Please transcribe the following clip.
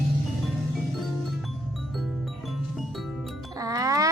Ah.